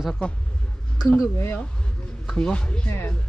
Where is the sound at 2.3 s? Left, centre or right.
Left.